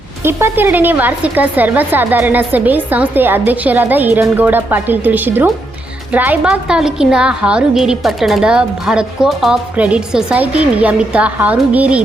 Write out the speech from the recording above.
22ನೇ ವಾರ್ಷಿಕ ಸರ್ವಸಾಧಾರಣ ಸಭೆ ಸಂಸ್ಥೆಯ ಅಧ್ಯಕ್ಷರಾದ ಈರಣ್ಣಗೌಡ ಪಾಟೀಲ್ ತಿಳಿಸಿದರು. ರಾಯಬಾಗ್ ತಾಲೂಕಿನ ಹಾರುಗೇರಿ ಪಟ್ಟಣದ ಭಾರತ್ ಕೋ ಆಪ್ ಕ್ರೆಡಿಟ್ ಸೊಸೈಟಿ ನಿಯಮಿತ ಹಾರುಗೇರಿ.